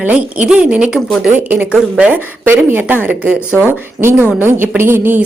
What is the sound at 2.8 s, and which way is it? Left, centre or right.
A woman's voice, right.